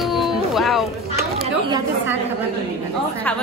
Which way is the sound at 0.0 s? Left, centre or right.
Centre.